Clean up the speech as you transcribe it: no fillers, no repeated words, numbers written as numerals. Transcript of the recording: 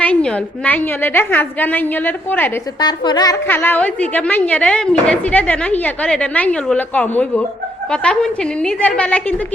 নাইয়ল, নাইয়ল এটা হাঁসগা নাইয়লের কোড়ায় রয়েছে। তারপরে আর খালা ওই জিগা মাইয়ারে মিডা সিডা দেন হিয়া করে, এটা নাইয়ল বলে কম হইব। কথা শুনছেন? নিজের বেলা কিন্তু।